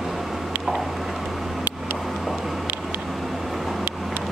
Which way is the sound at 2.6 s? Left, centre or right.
Right.